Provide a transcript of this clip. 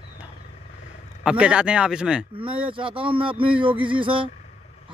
अब क्या चाहते हैं आप इसमें? मैं ये चाहता हूँ, मैं अपनी योगी जी से।